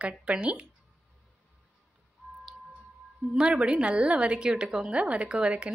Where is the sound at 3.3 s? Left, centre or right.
Centre.